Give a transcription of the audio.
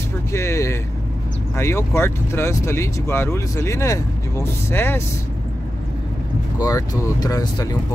Porque aí eu corto o trânsito ali de Guarulhos ali, né? De Bom Sucesso. Corto o trânsito ali um pouco.